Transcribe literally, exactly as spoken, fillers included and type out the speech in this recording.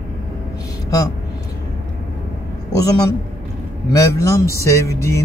Ha, o zaman Mevlam sevdiğini